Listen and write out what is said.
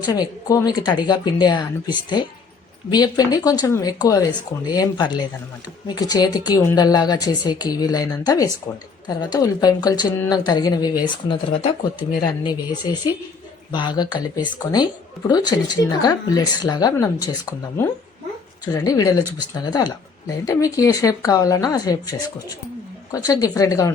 కొంచెం ఎక్కువ మీకు తడిగా పిండి అనిపిస్తే బియ్యం పిండి కొంచెం ఎక్కువ వేసుకోండి, ఏం పర్లేదు అనమాట. మీకు చేతికి ఉండల్లాగా చేసేకి వీలైనంత వేసుకోండి. తర్వాత ఉల్లిపాయ ముక్కలు చిన్నగా తరిగినవి వేసుకున్న తర్వాత కొత్తిమీర అన్నీ వేసేసి బాగా కలిపేసుకొని ఇప్పుడు చిన్న చిన్నగా బుల్లెట్స్ లాగా మనం చేసుకుందాము. చూడండి, వీడియోలో చూపిస్తున్నాం కదా అలా. లేదంటే మీకు ఏ షేప్ కావాలన్నా ఆ షేప్ చేసుకోవచ్చు. కొంచెం డిఫరెంట్గా.